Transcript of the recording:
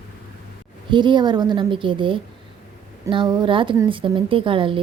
ಹಿರಿಯವರ ಒಂದು ನಂಬಿಕೆ ಇದೆ, ನಾವು ರಾತ್ರಿ ನೆನೆಸಿದ ಮೆಂತೆಕಾಳಲ್ಲಿ.